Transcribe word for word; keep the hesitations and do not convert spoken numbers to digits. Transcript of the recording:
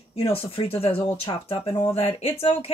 You know, sofrito that's all chopped up and all that. It's okay.